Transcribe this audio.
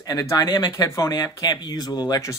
And a dynamic headphone amp can't be used with electrostatic.